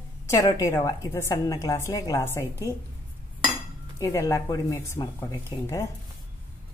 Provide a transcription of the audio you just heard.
ಚರೋಟಿ ರವೆ, ಇದು ಸಣ್ಣ ಗ್ಲಾಸ್ಲೆ ಗ್ಲಾಸ್ ಐತಿ. ಇದೆಲ್ಲ ಕೂಡಿ ಮಿಕ್ಸ್ ಮಾಡ್ಕೋಬೇಕು ಹಿಂಗೆ.